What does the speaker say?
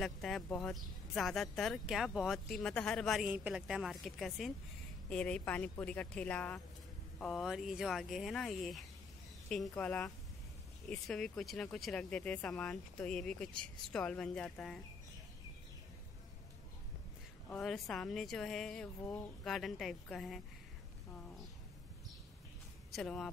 लगता है बहुत ज़्यादातर, क्या बहुत ही मतलब हर बार यहीं पे लगता है मार्केट का सीन। ये रही पानी पूरी का ठेला, और ये जो आगे है ना ये पिंक वाला, इस पे भी कुछ ना कुछ रख देते हैं सामान, तो ये भी कुछ स्टॉल बन जाता है। और सामने जो है वो गार्डन टाइप का है। चलो वहाँ।